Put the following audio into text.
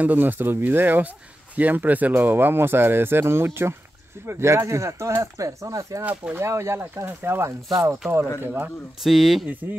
Nuestros videos, siempre se lo vamos a agradecer mucho. Sí, pues gracias a todas esas personas que han apoyado, ya la casa se ha avanzado todo lo que va. Sí. Y sí.